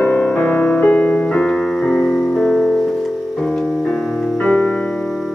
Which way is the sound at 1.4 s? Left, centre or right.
Centre.